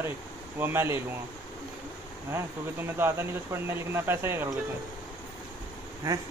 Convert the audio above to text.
अरे वो मैं ले लूँगा, हैं, क्योंकि तुम्हें तो आता नहीं कुछ पढ़ने लिखना, पैसा क्या करोगे तुम, हैं?